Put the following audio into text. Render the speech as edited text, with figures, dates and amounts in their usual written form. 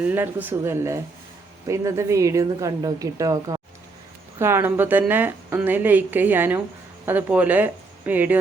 എല്ലാവർക്കും സുഖമല്ലേ? അപ്പോൾ ഇന്നത്തെ വീഡിയോ ഒന്ന് കണ്ടോക്കിട്ടോ. കാണുമ്പോൾ തന്നെ ഒന്ന് ലൈക്ക് ചെയ്യാനും അതുപോലെ വീഡിയോ.